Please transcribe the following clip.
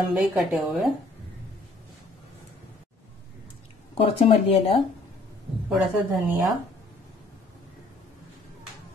लंबे कटे हुए, കുറച്ച് മല്ലിയില, थोड़ा सा धनिया।